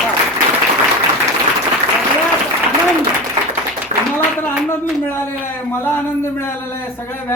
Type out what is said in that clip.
सगळ्यात आनंद, तुम्हाला तर आनंद मिळालेला आहे, मला आनंद मिळालेला आहे सगळ्या.